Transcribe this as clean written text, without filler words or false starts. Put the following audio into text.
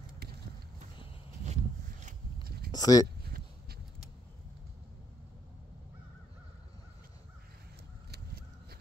Sit.